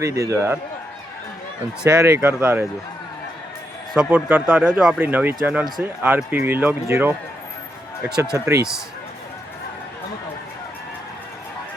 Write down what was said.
કરી દેજો યાર, અને શેર એ કરતા રહેજો, સપોર્ટ કરતા રહેજો. આપણી નવી ચેનલ છે આરપી વિલોગ 0136.